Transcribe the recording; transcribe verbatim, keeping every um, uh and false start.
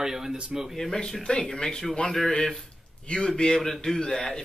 In this movie. It makes you think. It makes you wonder if you would be able to do that.